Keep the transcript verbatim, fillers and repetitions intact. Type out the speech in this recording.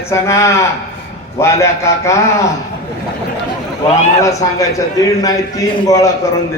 ना वाल्या काका, तो आम्हाला सांगायचं, दीड नाही तीन गोळा करून.